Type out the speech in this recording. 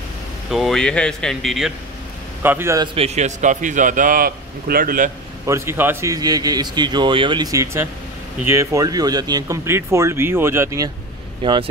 तो ये है इसका इंटीरियर, काफ़ी ज़्यादा स्पेशियस, काफ़ी ज़्यादा खुला डुला है। और इसकी ख़ास चीज़ ये कि इसकी जो ये वाली सीट्स हैं ये फोल्ड भी हो जाती हैं, कंप्लीट फोल्ड भी हो जाती हैं यहाँ से।